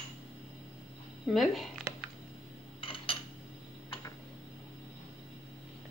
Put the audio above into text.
ملح.